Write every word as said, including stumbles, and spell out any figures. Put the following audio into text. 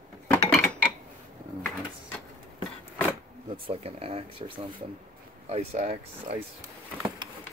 Oh, that's, that's like an axe or something. Ice axe, ice.